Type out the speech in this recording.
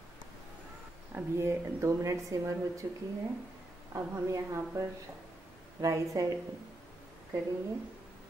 अब ये 2 मिनट सिमर हो चुकी है। अब हम यहाँ पर राइस ऐड करेंगे।